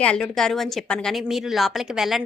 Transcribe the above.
అల్లుడు గారు అని చెప్పాను కానీ మీరు లోపలికి వెళ్ళండి.